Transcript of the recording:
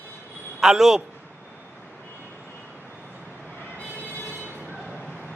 À l'aube.